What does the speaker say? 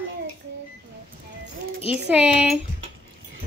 Ise.